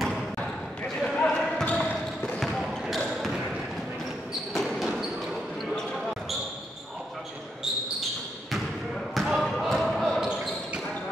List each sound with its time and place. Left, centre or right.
1.0 s basketball bounce: centre
2.4 s basketball bounce: centre
4.6 s basketball bounce: centre
9.1 s basketball bounce: centre
10.2 s basketball bounce: centre